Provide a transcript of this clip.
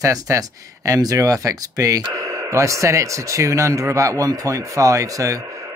Test, test, M0FXB. But I've set it to tune under about 1.5, so